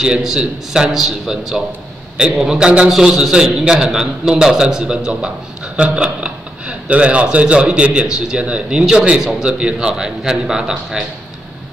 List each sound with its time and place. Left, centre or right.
0.0 s a man's voice: centre